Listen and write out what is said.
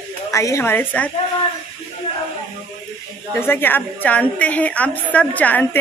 आइए हमारे साथ। जैसा कि आप जानते हैं, आप सब जानते।